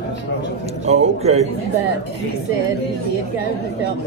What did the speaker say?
Oh, okay. But he said he did go. He felt